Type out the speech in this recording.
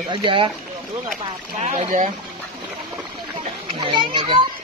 Aja. Dulu nggak apa-apa. Aja. Nah, ini aja.